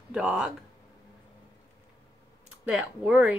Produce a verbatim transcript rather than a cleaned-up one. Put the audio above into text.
Dog. That worried.